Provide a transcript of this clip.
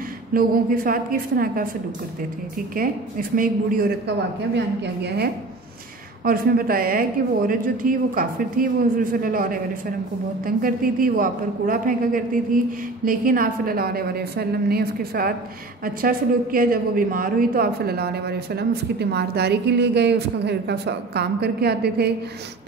लोगों के साथ किस तरह का सलूक करते थे। ठीक है, इसमें एक बूढ़ी औरत का वाक़या बयान किया गया है और उसमें बताया है कि वो औरत जो थी वो काफिर थी, वो हुज़ूर सल्लल्लाहु अलैहि वसल्लम को बहुत तंग करती थी, वो आप पर कूड़ा फेंका करती थी, लेकिन आप सल्लल्लाहु अलैहि वसल्लम ने उसके साथ अच्छा सलूक किया। जब वो बीमार हुई तो आप सल्लल्लाहु अलैहि वसल्लम उसकी तीमारदारी के लिए गए, उसका घर का काम करके आते थे।